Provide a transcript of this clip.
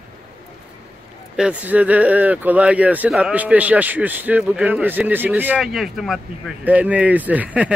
Evet, size de kolay gelsin. 65 yaş üstü bugün izinlisiniz. 2 ay geçtim 65'i. Neyse.